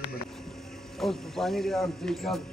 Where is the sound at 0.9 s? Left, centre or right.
Centre.